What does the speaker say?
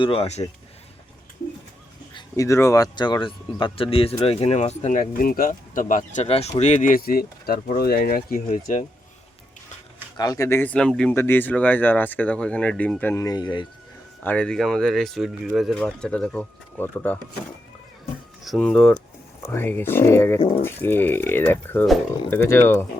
ইঁদুরও আসে, ইঁদুরও বাচ্চা করে, বাচ্চা দিয়েছিল এখানে মাঝখানে একদিনকা, তা বাচ্চাটা সরিয়ে দিয়েছি, তারপরেও জানি না কি হয়েছে। কালকে দেখেছিলাম ডিমটা দিয়েছিল গাইজ, আর আজকে দেখো এখানে ডিমটা নেই গাইজ। আর এদিকে আমাদের এই সুইট গিরিবাজের বাচ্চাটা দেখো কতটা সুন্দর হয়ে গেছে আগের থেকে, দেখো, দেখেছো?